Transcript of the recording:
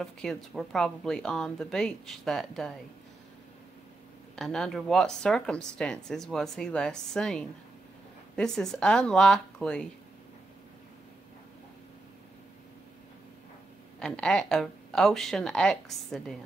Of kids were probably on the beach that day. And under what circumstances was he last seen? This is unlikely an ocean accident.